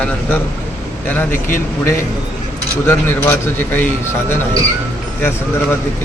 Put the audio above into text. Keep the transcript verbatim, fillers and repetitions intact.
त्यानंतर त्यांना देखील पुढे उदरनिर्वाहाचं जे काही साधन आहे त्या संदर्भात देखील.